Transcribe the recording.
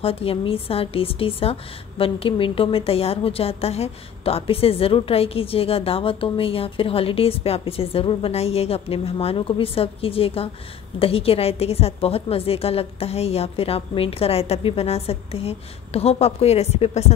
बहुत यम्मी सा टेस्टी सा बनके मिनटों में तैयार हो जाता है। तो आप इसे ज़रूर ट्राई कीजिएगा, दावतों में या फिर हॉलीडेज़ पे आप इसे ज़रूर बनाइएगा, अपने मेहमानों को भी सर्व कीजिएगा। दही के रायते के साथ बहुत मज़े का लगता है, या फिर आप मिंट का रायता भी बना सकते हैं। तो होप आपको ये रेसिपी पसंद।